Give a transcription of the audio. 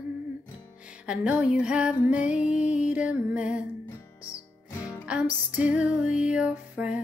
I know you have made amends. I'm still your friend.